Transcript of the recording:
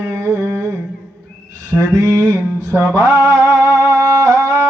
সেদিন সবাই।